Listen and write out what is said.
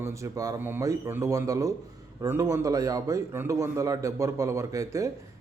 నుంచి ప్రారంభమై 200, 250, 270 రూపాయల వరకు అయితే.